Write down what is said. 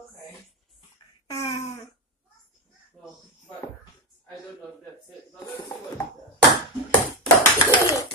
Okay. Well, but I don't know if that's it. But let's see what he does.